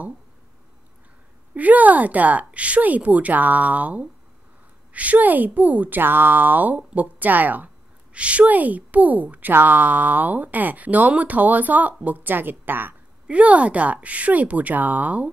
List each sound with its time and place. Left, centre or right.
1.5 s speech: right
8.1 s speech: right
13.3 s a woman's voice: right